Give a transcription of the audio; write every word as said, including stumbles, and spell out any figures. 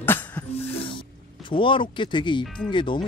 조화롭게 되게 이쁜 게 너무.